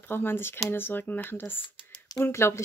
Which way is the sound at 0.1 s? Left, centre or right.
Left.